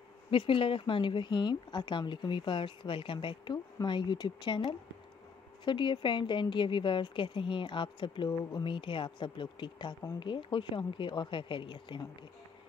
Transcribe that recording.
बिस्मिल्लाहिर्रहमानिर्रहीम। अस्सलाम वालेकुम viewers, welcome back to my YouTube channel. So dear friends and dear viewers, कैसे हैं आप सब लोग? उम्मीद है आप सब लोग ठीक ठाक होंगे, खुश होंगे और खैर खैरियत से होंगे।